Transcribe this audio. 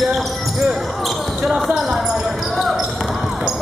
Good. Get off sideline right here.